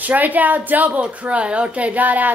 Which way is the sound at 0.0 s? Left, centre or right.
Right.